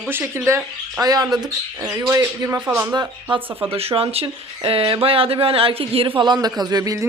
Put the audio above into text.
Bu şekilde ayarladık. Yuvaya girme falan da had safhada şu an için. Bayağı da bir hani erkek yeri falan da kazıyor. Bildiğiniz.